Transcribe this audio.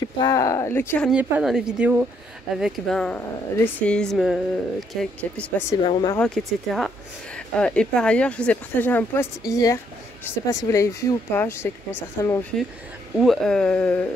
Pas, le cœur n'y est pas dans les vidéos avec les séismes qui a pu se passer au Maroc, etc. Et par ailleurs, je vous ai partagé un post hier, je ne sais pas si vous l'avez vu ou pas, je sais que certains l'ont vu, où